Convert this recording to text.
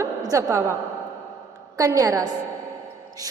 जपावा. कन्या रास.